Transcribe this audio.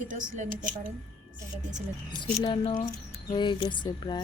সিলাই নিতে পারেন, সিলানো হয়ে গেছে প্রায়।